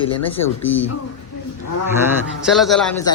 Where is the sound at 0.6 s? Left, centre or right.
Left.